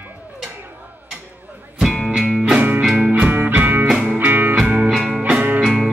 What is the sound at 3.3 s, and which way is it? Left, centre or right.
Music, right.